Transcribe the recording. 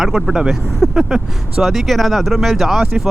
ಮಾಡಿಕೊಟ್ಬಿಟ್ಟವೆ. So ಅದಕ್ಕೆ ನಾನು ಅದ್ರ ಮೇಲೆ ಜಾಸ್ತಿ.